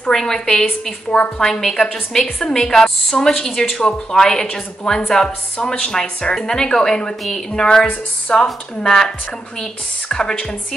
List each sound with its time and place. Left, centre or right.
0.1 s a woman's voice: centre
7.6 s a woman's voice: left
8.8 s a woman's voice: centre